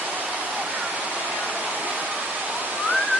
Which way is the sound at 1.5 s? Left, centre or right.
Right.